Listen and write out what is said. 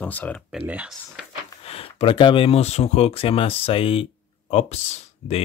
Vamos a ver peleas. Por acá vemos un juego que se llama Psi-Ops de